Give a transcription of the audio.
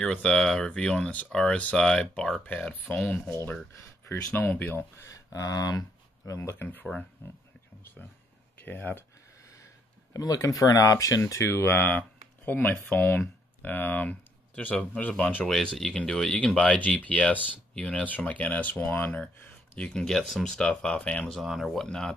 Here with a review on this RSI BarPad phone holder for your snowmobile. I've been looking for, oh, here comes the cat. I've been looking for an option to hold my phone. There's a bunch of ways that you can do it. You can buy GPS units from like NS1, or you can get some stuff off Amazon or whatnot.